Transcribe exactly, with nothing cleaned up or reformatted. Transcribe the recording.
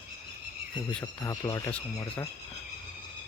बघू शकता, हा प्लॉट आहे समोरचा.